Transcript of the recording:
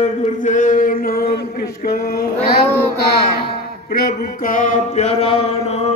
गुरुदेव नाम किसका? प्रभु का। प्रभु का प्यारा नाम।